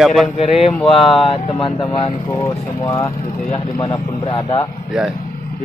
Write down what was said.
Kirim-kirim buat teman-temanku semua gitu ya, dimanapun berada. Ya.